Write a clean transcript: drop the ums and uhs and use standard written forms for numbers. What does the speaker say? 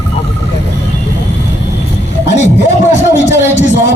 आणि हे प्रश्न विचारायची जबाबदारी.